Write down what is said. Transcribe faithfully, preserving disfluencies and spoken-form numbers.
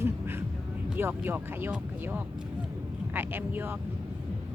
หยอกหยอกค่ะหยอกค่ะหยอก I am หยอก.